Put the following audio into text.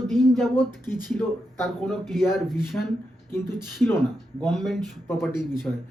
দিন যাবৎ কি ছিল তার কোনো ক্লিয়ার ভিশন কিন্তু ছিল না গভর্নমেন্ট প্রপার্টির বিষয়ে।